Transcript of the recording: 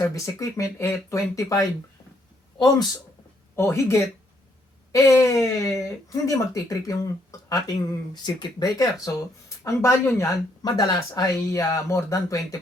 Service equipment, eh 25 ohms o higit, eh hindi magtitrip yung ating circuit breaker. So, ang value niyan madalas ay more than 25.